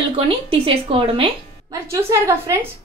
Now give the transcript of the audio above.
చల్లుకొని తీసేసుకోవడమే. మరి చూసారుగా ఫ్రెండ్స్,